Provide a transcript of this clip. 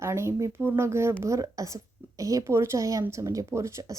आणि मी पूर्ण घरभर असं, हे पोर्च आहे आमचं, म्हणजे पोर्च.